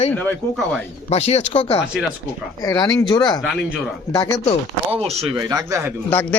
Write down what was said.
এটা ভাই কোকা ভাই। বাসিরাজ কোকা। বাসিরাজ কোকা। রানিং জোড়া? রানিং জোড়া। ডাকে তো? অবশ্যই ভাই, ডাক দেখাই দিব। ডাক।